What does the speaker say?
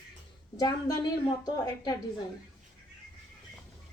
জামদানির মতো একটা ডিজাইন।